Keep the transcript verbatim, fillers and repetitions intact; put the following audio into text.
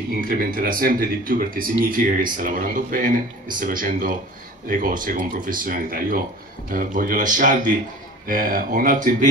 Incrementerà sempre di più, perché significa che stai lavorando bene e stai facendo le cose con professionalità. Io eh, voglio lasciarvi, eh, ho un altro impegno.